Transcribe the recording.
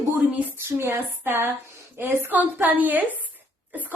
Burmistrz miasta. Skąd pan jest?